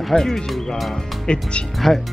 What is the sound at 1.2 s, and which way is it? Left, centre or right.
Speech, left.